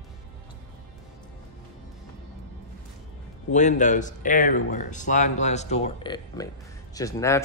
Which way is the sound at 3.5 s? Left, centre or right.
Left.